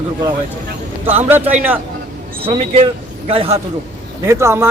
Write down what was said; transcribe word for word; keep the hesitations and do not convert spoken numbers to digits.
করা হয়েছে। তো আমরা চাই না শ্রমিকের গায়ে হাত উঠুক, যেহেতু আমার।